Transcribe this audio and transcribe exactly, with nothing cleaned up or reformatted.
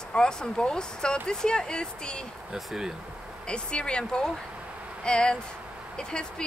Awesome bows. So this here is the Assyrian. Assyrian bow, and it has been.